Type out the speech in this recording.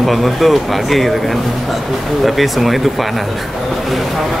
Bangun tuh pagi gitu kan, tapi semua itu fana.